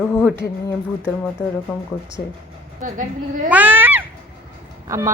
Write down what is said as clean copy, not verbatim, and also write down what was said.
ওঠে নিয়ে ভূতের মতো এরকম করছে।